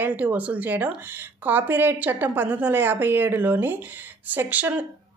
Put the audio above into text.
Royalty వసూలు చేయడం. Copyright చట్టం 1957లోని సెక్షన్